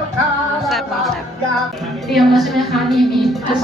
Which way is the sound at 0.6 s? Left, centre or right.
Centre.